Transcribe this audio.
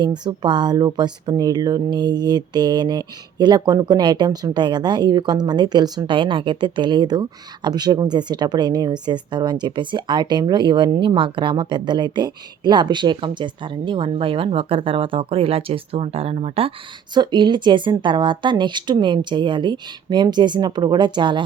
Things, పాలు, పసుపు నీళ్ళు, నెయ్యి, తేనె ఇలా కొన్ని కొన్ని ఐటమ్స్ ఉంటాయి కదా. ఇవి కొంతమందికి తెలుసుంటాయి, నాకైతే తెలియదు అభిషేకం చేసేటప్పుడు ఏమేమి యూస్ చేస్తారు అని చెప్పేసి. ఆ టైంలో ఇవన్నీ మా గ్రామ పెద్దలైతే ఇలా అభిషేకం చేస్తారండి. One by one, ఒకరి తర్వాత ఒకరు ఇలా చేస్తూ ఉంటారనమాట. సో వీళ్ళు చేసిన తర్వాత నెక్స్ట్ మేము చేయాలి. మేము చేసినప్పుడు కూడా చాలా.